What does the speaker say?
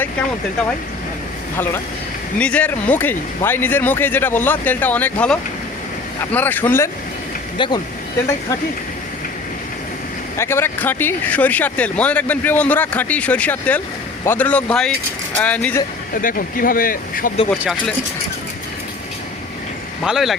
কেমন তেলটা ভাই? ভালো না? নিজের মুখেই ভাই, নিজের মুখেই যেটা বললো, তেলটা অনেক ভালো। আপনারা শুনলেন। দেখুন তেলটা কি খাঁটি, একেবারে খাঁটি সরিষার তেল। মনে রাখবেন প্রিয় বন্ধুরা, খাঁটি সরিষার তেল। ভদ্রলোক ভাই নিজে দেখুন কিভাবে শব্দ করছে, আসলে ভালোই লাগে।